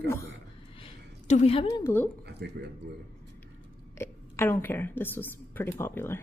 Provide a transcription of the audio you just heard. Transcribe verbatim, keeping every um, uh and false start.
Do we have it in blue? I think we have blue. I don't care. This was pretty popular.